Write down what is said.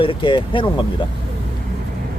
이렇게 해놓은 겁니다.